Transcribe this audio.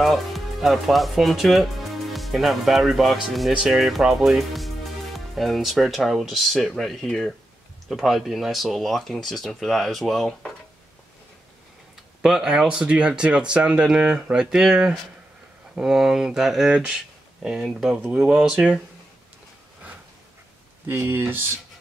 Out, add a platform to it. You can have a battery box in this area probably, and the spare tire will just sit right here. There'll probably be a nice little locking system for that as well. But I also do have to take off the sound deadener right there, along that edge and above the wheel wells here. These